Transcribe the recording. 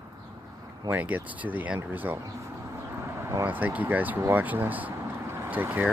when it gets to the end result. I want to thank you guys for watching this. Take care.